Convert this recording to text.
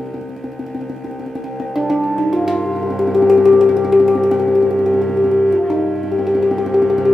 (no speech)